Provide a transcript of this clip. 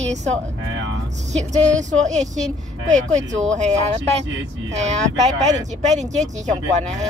说，这说月薪贵族，嘿啊，嘿啊，白领阶级上悬的。